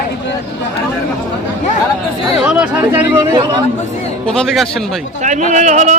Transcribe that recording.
হলো 4.5 মণ। কোথা থেকে আসছেন ভাই? 4 মণ হলো।